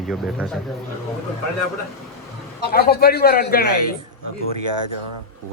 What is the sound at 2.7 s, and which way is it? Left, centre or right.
A man's voice, left.